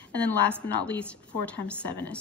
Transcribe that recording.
And then last but not least, 4 times 7 is